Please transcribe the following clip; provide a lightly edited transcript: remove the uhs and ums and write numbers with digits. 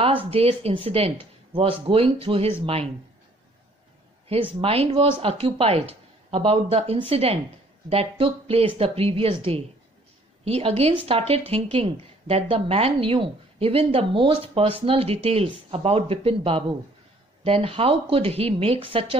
Last day's incident was going through his mind. His mind was occupied about the incident that took place the previous day. He again started thinking that the man knew even the most personal details about Bepin Babu. Then how could he make such a